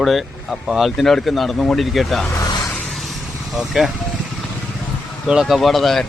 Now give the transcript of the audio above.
ആ പാലത്തിന്റെ അടുക്ക് നടന്നുകൊണ്ടിരിക്കട്ടാ. ഓക്കെ, കുട്ടികളൊക്കെ പാടെ.